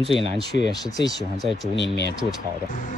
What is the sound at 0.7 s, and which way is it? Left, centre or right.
Speech, centre.